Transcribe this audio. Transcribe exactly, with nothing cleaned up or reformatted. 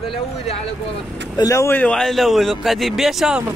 الاولي على قولتهم. الأول وعلى الأول القديم بيش.